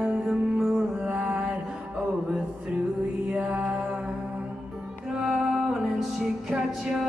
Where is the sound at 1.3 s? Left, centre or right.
Centre.